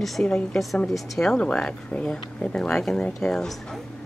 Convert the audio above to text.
To see if I could get somebody's tail to wag for you. They've been wagging their tails.